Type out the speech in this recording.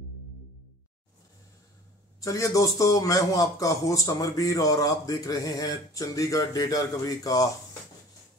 चलिए दोस्तों, मैं हूं आपका होस्ट अमरबीर और आप देख रहे हैं चंडीगढ़ डेटा रिकवरी का।